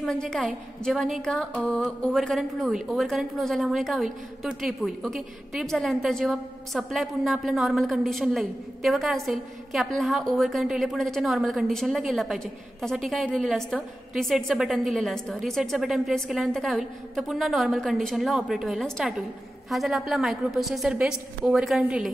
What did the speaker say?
म्हणजे काय, जेव्हा नाही का over current flow होईल, over current flow झाल्यामुळे काय होईल, तो ट्रिप होईल. ओके, ट्रिप झाल्यानंतर जेव्हा सप्लाय पुन्हा आपल्या नॉर्मल कंडिशनला येईल, तेव्हा काय असेल की आपल्याला हा over current relay पुन्हा त्याच्या नॉर्मल कंडिशनला गेला पाहिजे. त्यासाठी काय दिलेलं असतं? रिसेटचं बटन दिलेलं असतं. रिसेटचं बटन प्रेस केल्यानंतर काय होईल, तर पुन्हा नॉर्मल कंडिशनला ऑपरेट व्हायला स्टार्ट होईल. हा झाला आपला microprocessor based over current relay.